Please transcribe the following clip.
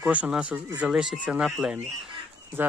Також у нас залишиться на плем'я.